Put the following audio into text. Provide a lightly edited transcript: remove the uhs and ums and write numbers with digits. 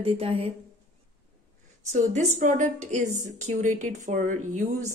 देता है। So this product is curated for use.